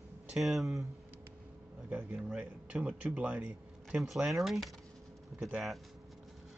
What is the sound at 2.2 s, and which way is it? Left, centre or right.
Speech, right.